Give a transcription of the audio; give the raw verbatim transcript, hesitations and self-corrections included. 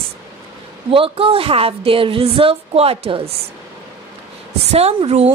Workers have their reserve quarters. Some rooms.